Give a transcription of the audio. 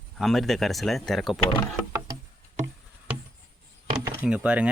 அமிர்த கரைசலை திறக்க போகிறோம். இங்கே பாருங்கள்.